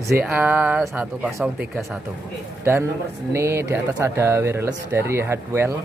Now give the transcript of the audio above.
ZA1031. Dan ini di atas ada wireless dari Hardwell.